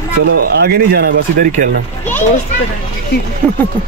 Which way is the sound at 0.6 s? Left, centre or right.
Right.